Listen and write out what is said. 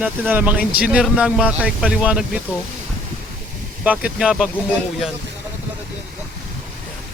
Natin alam, mga engineer na ang mga kaikpaliwanag nito. Bakit nga ba gumuho yan?